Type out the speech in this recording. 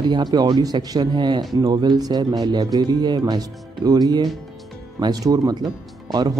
यहाँ पे audio section है, नॉवेल्स है, my library है, my story है, my store मतलब, और।